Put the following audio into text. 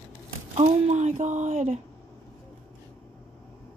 Oh my god.